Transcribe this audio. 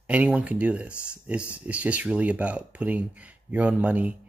Anyone can do this. It's just really about putting your own money.